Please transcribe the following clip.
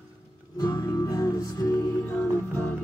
Walking down the street on a foggy.